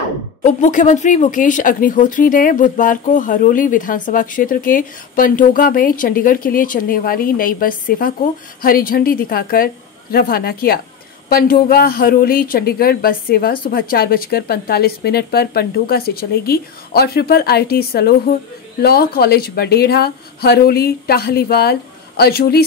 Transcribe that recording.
उप मुख्यमंत्री मुकेश अग्निहोत्री ने बुधवार को हरोली विधानसभा क्षेत्र के पंडोगा में चंडीगढ़ के लिए चलने वाली नई बस सेवा को हरी झंडी दिखाकर रवाना किया। पंडोगा हरोली चंडीगढ़ बस सेवा सुबह 4:45 पर पंडोगा से चलेगी और triple IT Saloh, law college Badera, Haroli, Tahliwal, Ajoli।